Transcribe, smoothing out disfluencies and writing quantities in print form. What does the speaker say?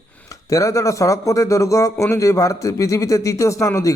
13 দাগেরটা সড়ক পথের দৈর্ঘ্য অনুযায়ী ভারত পৃথিবীতে তৃতীয় স্থান অধিকারী।